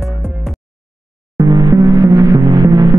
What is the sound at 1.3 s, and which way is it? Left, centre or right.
Throbbing, right.